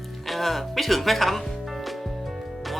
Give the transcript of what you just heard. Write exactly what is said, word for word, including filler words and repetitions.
เออ ไม่ถึงด้วยซ้ำ